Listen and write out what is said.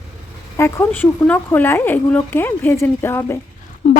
এখন শুকনো খোলায় এগুলোকে ভেজে নিতে হবে।